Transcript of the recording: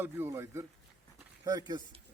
Bir olaydır. Herkes.